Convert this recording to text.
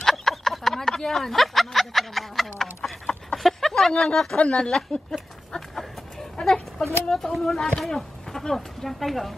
Tamad yan. Tamad na trabaho. Nganga ka na lang. Ate, pagluluto muna kayo. Ako, diyan kayo.